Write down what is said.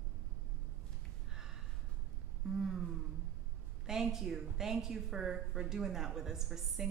Thank you. Thank you for doing that with us, for singing.